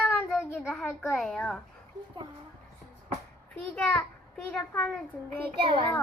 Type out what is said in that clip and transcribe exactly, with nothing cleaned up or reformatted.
만들기를 할 거예요. 피자. 피자, 피자 판을 준비했고요.